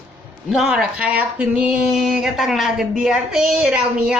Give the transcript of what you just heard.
นอระใครครับคืนนี้ก็ตั้งนากันเดียสิเรามี